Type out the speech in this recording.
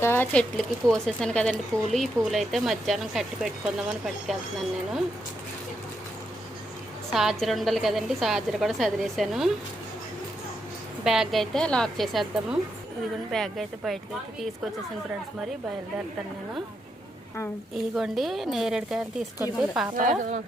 ఇంకా చెట్లకి కోసేసాను కదండి పూలు. ఈ పూలు అయితే మధ్యాహ్నం కట్టి పెట్టుకుందామని పట్టుకెళ్తున్నాను నేను. సార్జర్ ఉండాలి కదండి, సార్జర్ కూడా సదిరేసాను. బ్యాగ్ అయితే లాక్ చేసేద్దాము. ఇదిగోండి బ్యాగ్ అయితే బయటకు అయితే తీసుకొచ్చేసాను ఫ్రెండ్స్. మరి బయలుదేరుతాను నేను. ఇదిగోండి నేరేడుకాయలు తీసుకుంది పాప.